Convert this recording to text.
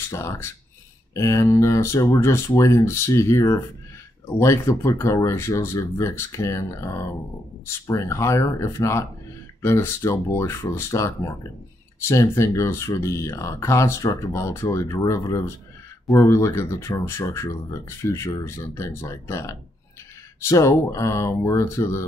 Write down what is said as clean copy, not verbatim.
Stocks. And so we're just waiting to see here if, like the put call ratios, if VIX can spring higher. If not, then it's still bullish for the stock market. Same thing goes for the construct of volatility derivatives, where we look at the term structure of the VIX futures and things like that. So we're into the